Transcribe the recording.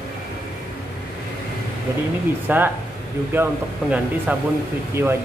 Jadi ini bisa juga untuk pengganti sabun cuci wajah.